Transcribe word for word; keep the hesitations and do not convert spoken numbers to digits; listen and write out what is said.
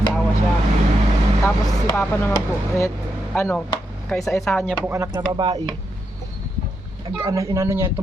Asawa siya. Tapos si Papa naman po, eh, ano, kaisa-isahan niya pong anak na babae. Ag- Ano, inano niya.